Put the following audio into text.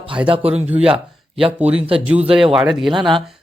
फायदा करून घेऊया. या पोरींचा जीव जर या वाड्यात गेला ना.